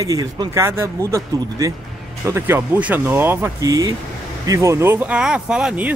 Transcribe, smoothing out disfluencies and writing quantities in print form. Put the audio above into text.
Guerreiros? Pancada muda tudo, né? Então tá aqui, ó, bucha nova aqui, pivô novo. Ah, fala nisso.